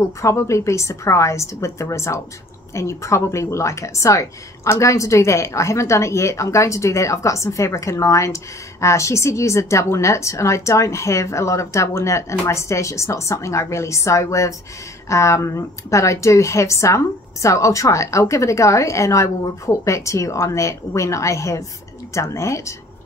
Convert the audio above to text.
Will probably be surprised with the result, and you probably will like it. So I'm going to do that. I haven't done it yet. I'm going to do that. I've got some fabric in mind. She said use a double knit, and I don't have a lot of double knit in my stash. It's not something I really sew with, but I do have some. So I'll try it. I'll give it a go, and I will report back to you on that when I have done that.